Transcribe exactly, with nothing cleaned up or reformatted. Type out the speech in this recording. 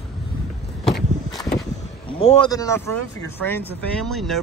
More than enough room for your friends and family, no